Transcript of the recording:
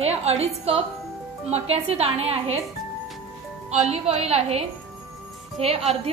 हे 2.5 cup मक्याचे दाणे आहेत, ऑलिव्ह ऑइल आहे, हे अर्धी.